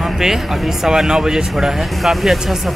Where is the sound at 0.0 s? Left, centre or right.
Centre.